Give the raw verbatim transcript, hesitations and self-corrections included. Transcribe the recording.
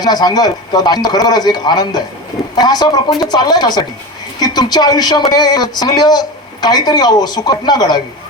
सांगल तर दाजींना खरोखरच एक आनंद आहे. पण हा सगळा प्रपंच चाललाय त्यासाठी की तुमच्या आयुष्यामध्ये एक चांगलं काहीतरी हवं, सुखघटना घडावी.